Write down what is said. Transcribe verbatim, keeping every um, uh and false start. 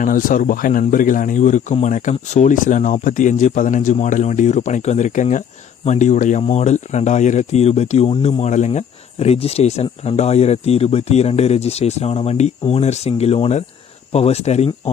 Channel சார்பாக நண்பர்கள் அனைவருக்கும் வணக்கம். சோலிஸில் நாற்பத்தி அஞ்சு பதினஞ்சு மாடல் வண்டி விற்பனைக்கு வந்திருக்கேங்க. வண்டியுடைய மாடல் ரெண்டாயிரத்தி இருபத்தி ஒன்று மாடலுங்க. ரெஜிஸ்ட்ரேஷன் ரெண்டாயிரத்தி இருபத்தி இரண்டு ரெஜிஸ்ட்ரேஷனான வண்டி. Owner single owner, power steering.